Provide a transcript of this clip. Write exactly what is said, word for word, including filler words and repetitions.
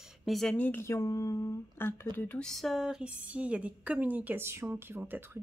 Mes amis lions, un peu de douceur ici, il y a des communications qui vont être